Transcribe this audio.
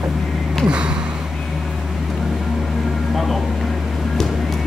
Pardon.